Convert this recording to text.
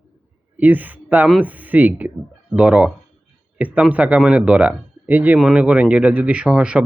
ইস্তামসিক ধর, ইস্তামসাকা মানে ধরা। এই যে মনে করেন যে এটা যদি সহজ শব্দ।